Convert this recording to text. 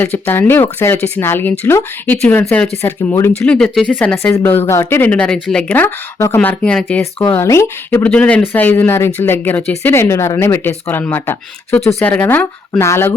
చెప్తానండి. ఒక సైడ్ వచ్చేసి 4 ఇంచులు, ఈ చివరి సైడ్ వచ్చేసరికి 3 ఇంచులు. ఇది వచ్చేసి సన్న సైజ్ బ్లౌజ్ కాబట్టి 2.5 ఇంచుల దగ్గర ఒక మార్కింగ్ అనేది చేసుకోవాలి. ఇప్పుడు చూడండి, 2 సైజున్నర ఇంచుల దగ్గర వచ్చేసి 2.5 పెట్టేసుకోవాలన్నమాట. సో చూసారు కదా, 4.